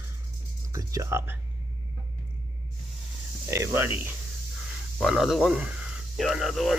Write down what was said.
Good job. Hey, buddy. Want another one? You want another one?